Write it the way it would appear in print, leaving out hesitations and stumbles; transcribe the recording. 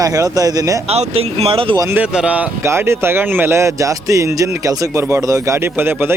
ಹೇಳ್ತಾ ಇದ್ದೀನಿ. ನಾವು ಥಿಂಕ್ ಮಾಡೋದು ಒಂದೇ ತರ, ಗಾಡಿ ತಗೊಂಡ್ಮೇಲೆ ಜಾಸ್ತಿ ಇಂಜಿನ್ ಕೆಲ್ಸಕ್ಕೆ ಬರಬಾರ್ದು, ಗಾಡಿ ಪದೇ ಪದೇ.